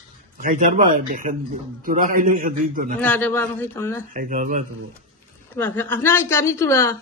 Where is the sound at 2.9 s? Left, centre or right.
Centre.